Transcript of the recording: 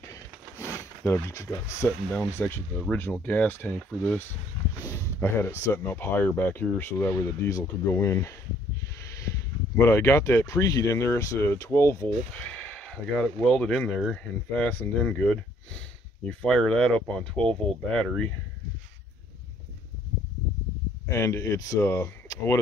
that I've just got setting down. It's actually the original gas tank for this. I had it setting up higher back here so that way the diesel could go in. But I got that preheat in there. It's a 12 volt. I got it welded in there and fastened in good. You fire that up on 12 volt battery, and it's what